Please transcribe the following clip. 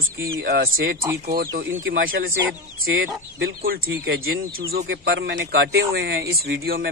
उसकी सेहत ठीक हो। तो इनकी माशाल्लाह से सेहत बिल्कुल ठीक है। जिन चूज़ों के पर मैंने काटे हुए हैं इस वीडियो में।